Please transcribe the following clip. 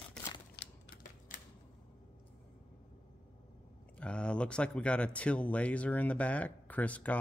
Looks like we got a Till Laser in the back, Chris.